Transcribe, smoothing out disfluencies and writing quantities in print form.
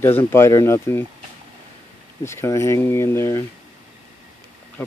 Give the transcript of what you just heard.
Doesn't bite or nothing. Just kind of hanging in there.